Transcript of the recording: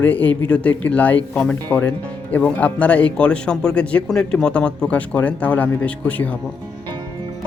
এই ভিডিওতে একটি লাইক, কমেন্ট করেন এবং আপনারা এই কলেজ সম্পর্কে যে কোনো একটি মতামত প্রকাশ করেন, তাহলে আমি বেশ খুশি হব।